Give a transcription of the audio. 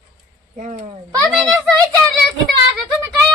पण मी नुसतं विचारलं किती वाजले, तुम्ही काय?